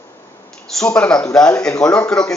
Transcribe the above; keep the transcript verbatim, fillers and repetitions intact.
Súper natural, el color creo que